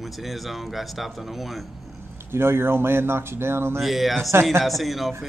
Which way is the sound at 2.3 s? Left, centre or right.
Right.